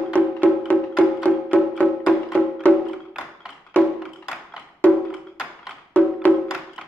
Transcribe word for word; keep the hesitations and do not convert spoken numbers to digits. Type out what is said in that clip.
(no speech)